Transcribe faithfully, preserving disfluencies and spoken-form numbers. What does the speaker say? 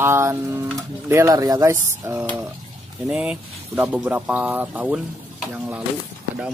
Dealer ya guys. Uh, ini udah beberapa tahun yang lalu ada.